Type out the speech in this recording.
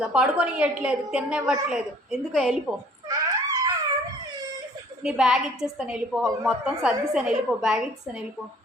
పడుకొని ఇవ్వట్లేదు, తిన్నివ్వట్లేదు. ఎందుకు? వెళ్ళిపో. నీ బ్యాగ్ ఇచ్చేస్తాను, వెళ్ళిపో. మొత్తం సర్దిస్తాను, వెళ్ళిపో. బ్యాగ్ ఇచ్చేస్తాను, వెళ్ళిపో.